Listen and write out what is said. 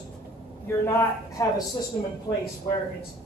you're not have a system in place where it's